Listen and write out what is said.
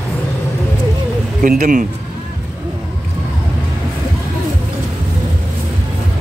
Gundem.